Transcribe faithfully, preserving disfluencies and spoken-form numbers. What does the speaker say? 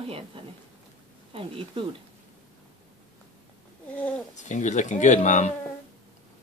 Hands, honey. Time to eat food. His finger's looking good, Mom.